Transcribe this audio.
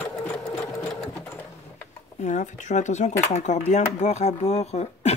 Voilà, faites toujours attention qu'on soit encore bien bord à bord.